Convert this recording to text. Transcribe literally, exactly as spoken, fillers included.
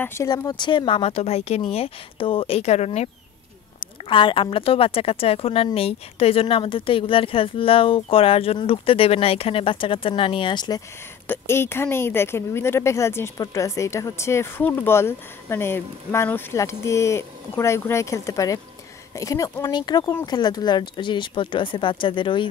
আসছিলাম হচ্ছে মামাতো ভাইকে নিয়ে, তো এই কারণে। আর আমরা তো বাচ্চা কাচ্চা এখন আর নেই, তো এই জন্য আমাদের তো এগুলার খেলাধুলাও করার জন্য ঢুকতে দেবে না এখানে বাচ্চা কাচ্চা না নিয়ে আসলে। তো এইখানেই দেখেন বিভিন্ন টাইপের খেলার জিনিসপত্র আছে। এটা হচ্ছে ফুটবল, মানে মানুষ লাঠি দিয়ে ঘোড়ায় ঘোড়ায় খেলতে পারে। এখানে অনেক রকম খেলাধুলার জিনিসপত্র আছে বাচ্চাদের। ওই।